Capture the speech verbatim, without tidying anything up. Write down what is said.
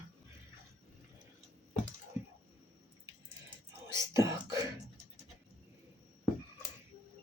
Ось так.